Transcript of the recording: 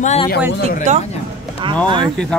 Con el TikTok. No, es que está.